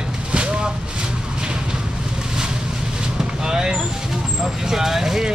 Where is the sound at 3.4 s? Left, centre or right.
Centre.